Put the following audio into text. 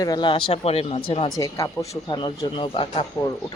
বেলা আসা পরে মাঝে মাঝে কাপড় শুকানোর জন্য বা কাপড়।